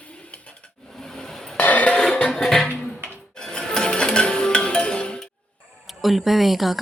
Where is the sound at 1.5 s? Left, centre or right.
Left.